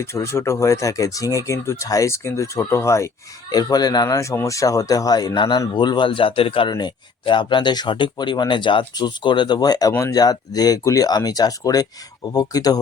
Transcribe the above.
ছোটো ছোটো হয়ে থাকে। ঝিঙে কিন্তু সাইজ কিন্তু ছোট হয়, এর ফলে নানান সমস্যা হতে হয় নানান ভুলভাল জাতের কারণে। তাই আপনাদের সঠিক পরিমাণে জাত চুজ করে দেবো, এমন জাত যেগুলি আমি চাষ করে উপকৃত।